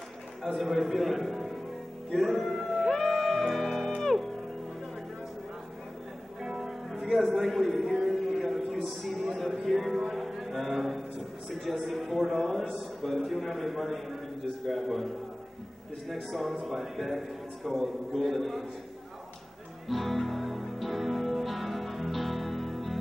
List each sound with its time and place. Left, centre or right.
0.6 s a man's voice: centre
2.0 s music: centre
6.4 s music: centre
10.6 s a sound: centre
12.7 s a man's voice: centre
16.1 s a man's voice: centre
19.9 s music: centre